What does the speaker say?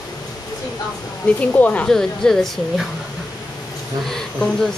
你听过哈？热情有工作。